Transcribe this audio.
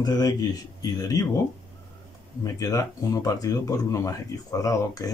De x y derivo, me queda 1 partido por 1 más x cuadrado, que es